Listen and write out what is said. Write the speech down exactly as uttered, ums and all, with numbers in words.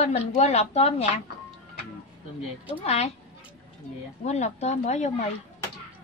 Mình quên lột tôm nha. Tôm gì? Đúng rồi. Tôm gì? Quên lột tôm bỏ vô mì.